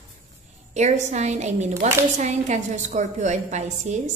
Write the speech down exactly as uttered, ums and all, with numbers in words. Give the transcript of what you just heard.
Air sign, I mean water sign, Cancer, Scorpio, and Pisces.